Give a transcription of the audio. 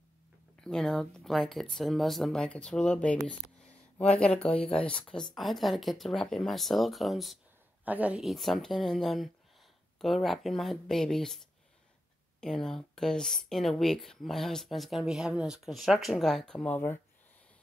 You know, the blankets and muslin blankets for little babies. Well, I gotta go, you guys, because I gotta get to wrapping my silicones. I gotta eat something and then go wrapping my babies. You know, because in a week, my husband's gonna be having this construction guy come over.